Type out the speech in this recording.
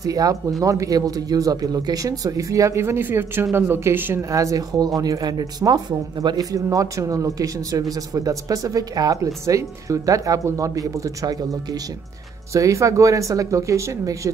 The app will not be able to use up your location. So even if you have turned on location as a whole on your Android smartphone, but if you've not turned on location services for that specific app, let's say, that app will not be able to track your location. So if I go ahead and select location, make sure